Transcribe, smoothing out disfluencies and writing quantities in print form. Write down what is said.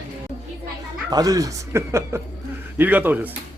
다 젖으셨어요. 일 갔다 오셨어요.